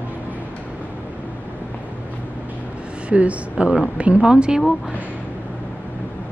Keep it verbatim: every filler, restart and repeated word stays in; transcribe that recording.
Foos, oh no, ping pong table?